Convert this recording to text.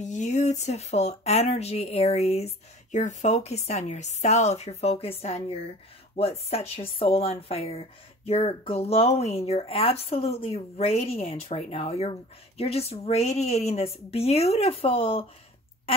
Beautiful energy, Aries. You're focused on yourself. You're focused on what sets your soul on fire. You're glowing. You're absolutely radiant right now. You're just radiating this beautiful